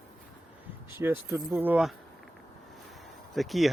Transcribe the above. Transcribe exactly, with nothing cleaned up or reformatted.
Щось тут було. Такі.